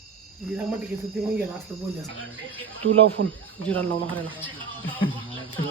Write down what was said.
जिरा मटकीचं ते मग गेला असलं बोलले. तू लाव फोन जिरा लावून हरायला.